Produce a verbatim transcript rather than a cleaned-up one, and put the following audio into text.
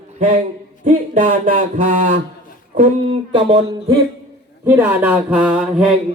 แห่งธิดานาคา คุณกมลทิพย์ธิดานาคาแห่ง